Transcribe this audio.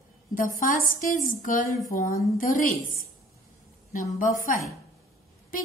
The fastest girl won the race. Number 5.